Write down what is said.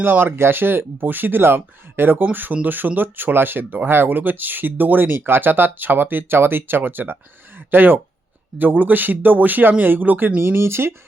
নিলাম আর গ্যাসে বসিয়ে দিলাম এরকম সুন্দর সুন্দর ছোলা সেদ্ধ। হ্যাঁ, ওগুলোকে সিদ্ধ করে নিই, কাঁচা তার চাবাতে চাবাতে ইচ্ছা করছে না। যাই হোক, যেগুলোকে সিদ্ধ বসিয়ে আমি এইগুলোকে নিয়ে নিয়েছি।